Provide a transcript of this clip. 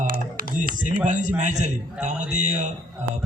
जी सेमीफायनलची match झाली त्यामध्ये.